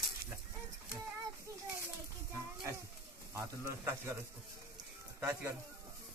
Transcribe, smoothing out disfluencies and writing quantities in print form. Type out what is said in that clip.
ले। ऐसे। हाँ तो लो, टच करो इसको, टच करो।